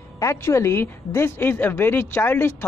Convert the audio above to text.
Actually, this is a very childish thought.